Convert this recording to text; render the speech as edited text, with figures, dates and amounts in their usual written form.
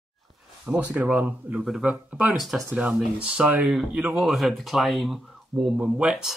I'm also going to run a little bit of a bonus tester down these. So you'll have all heard the claim, warm when wet.